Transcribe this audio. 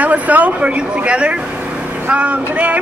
LSO for Youth Together. Today I